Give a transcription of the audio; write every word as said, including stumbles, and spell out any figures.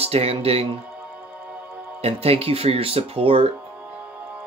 Standing, and thank you for your support.